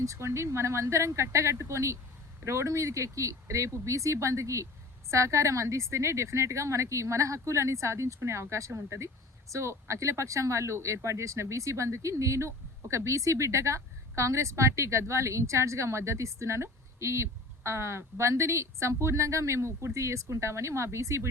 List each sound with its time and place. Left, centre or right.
0.0 s speech: right